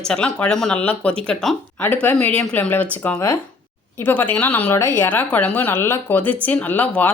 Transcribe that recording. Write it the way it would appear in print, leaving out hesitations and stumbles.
வச்சிடலாம். குழம்பு நல்லா கொதிக்கட்டும். அடுப்பை மீடியம் ஃப்ளேமில் வச்சுக்கோங்க. இப்போ பார்த்திங்கன்னா நம்மளோட எறா குழம்பு நல்லா கொதித்து நல்லா.